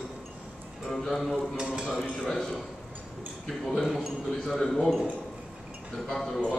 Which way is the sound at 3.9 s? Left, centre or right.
Centre.